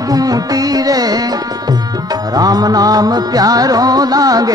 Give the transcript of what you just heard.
बूटी रे, राम नाम प्यारो लागे।